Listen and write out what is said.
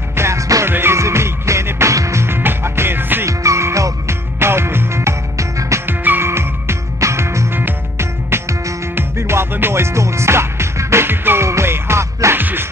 Mass murder, is it me? Can it be? I can't see. Help me, help me. Meanwhile, the noise don't stop. Make it go away. Hot flashes.